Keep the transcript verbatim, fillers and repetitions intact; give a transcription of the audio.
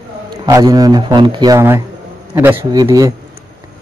आज इन्होंने फ़ोन किया हमें रेस्क्यू के लिए।